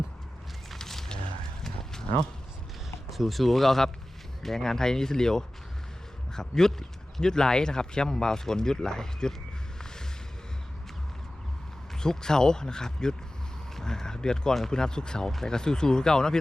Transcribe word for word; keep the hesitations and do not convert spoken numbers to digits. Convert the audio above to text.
อ่านะครับเอา สู้ๆก็ครับ แรงงานไทยในอิสราเอล นะครับหยุดหยุดไหลนะครับแคมป์บาวสกลหยุดไหลหยุด ศุกร์เสาร์นะครับหยุด อ่าเดือนก่อนกับพฤหัสศุกร์เสาร์แต่ก็สู้ๆคือเก่าเนาะพี่